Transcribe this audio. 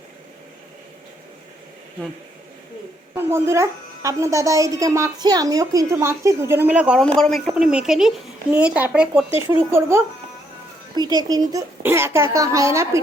বন্ধুরা, আপনার দাদা এইদিকে মাখছে, আমিও কিন্তু মাখছি, দুজনে মিলে গরম গরম একটুখানি মেখে নিই, নিয়ে তারপরে করতে শুরু করব। পিঠে কিন্তু একা একা হয় না।